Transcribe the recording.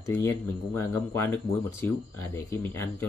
Tuy nhiên mình cũng ngâm qua nước muối một xíu để khi mình ăn cho.